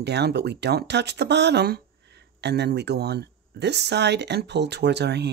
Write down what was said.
Down, but we don't touch the bottom. And then we go on this side and pull towards our hand.